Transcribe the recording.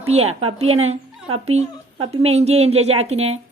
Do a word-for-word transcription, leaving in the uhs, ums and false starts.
പപ്പിയാ, പപ്പിയാണ്. Puppy puppy main ചെയ്യണില്ലേ ജാക്കിനെ?